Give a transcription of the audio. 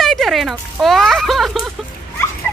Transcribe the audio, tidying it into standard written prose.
എറിയണം. ഓ.